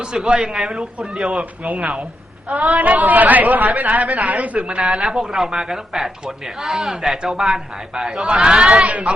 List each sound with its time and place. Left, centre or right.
0.0 s speech: centre
1.3 s a woman's voice: right
4.7 s speech: centre